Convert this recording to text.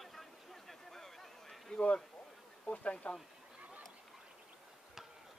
Igor, ostaň tam.